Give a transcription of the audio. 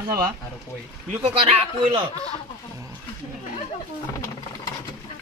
Sapa? Karo kowe. Yo kok karo aku lho.